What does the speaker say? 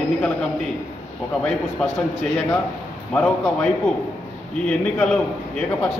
ఎన్నికల కమిటీ ఒకవైపు స్పష్టం చేయగా, మరొక వైపు ఈ ఎన్నికలు ఏకపక్ష.